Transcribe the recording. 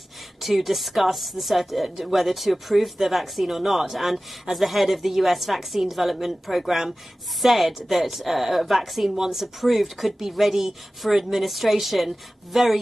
To discuss whether to approve the vaccine or not. And as the head of the US Vaccine Development Program said, that a vaccine once approved could be ready for administration very